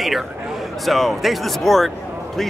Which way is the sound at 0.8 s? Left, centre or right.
Centre.